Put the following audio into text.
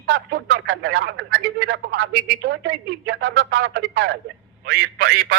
Passport দরকার নাই আমাদের, আগে যেরকম আগে দিত ওইটাই দিক, যাতে আমরা তাড়াতাড়ি পাওয়া যায়। ওই।